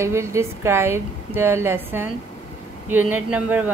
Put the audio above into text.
I will describe the lesson. Unit number